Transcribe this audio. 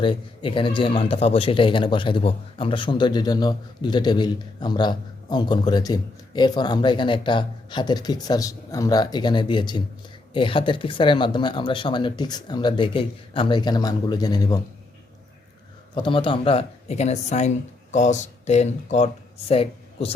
এখানে যে মানটা পাবো সেটা এখানে বসাই দেবো। আমরা সৌন্দর্যের জন্য দুইটা টেবিল আমরা অঙ্কন করেছি। এরপর আমরা এখানে একটা হাতের ফিক্সার আমরা এখানে দিয়েছি। এই হাতের ফিক্সারের মাধ্যমে আমরা সামান্য টিক্স আমরা দেখেই আমরা এখানে মানগুলো জেনে নিব। প্রথমত আমরা এখানে sine, cos, tan, cot, sec, cosine।